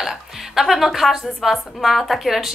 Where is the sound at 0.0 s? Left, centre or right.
Centre.